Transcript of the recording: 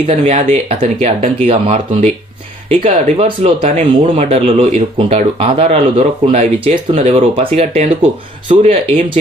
ఇతని వ్యాధే అతనికి అడ్డంకిగా మారుతుంది. ఇక రివర్స్లో తనే 3 మర్డర్లలో ఇరుక్కుంటాడు. ఆధారాలు దొరకకుండా ఇవి చేస్తున్నదెవరో పసిగట్టేందుకు సూర్య ఏం